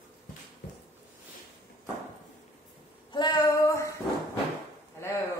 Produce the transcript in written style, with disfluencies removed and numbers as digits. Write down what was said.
Hello. Hello.